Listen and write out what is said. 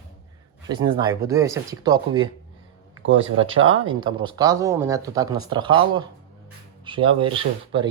Щось не знаю, подивився в Тіктокові якогось врача, він там розказував, мене то так настрахало, що я вирішив переїхати.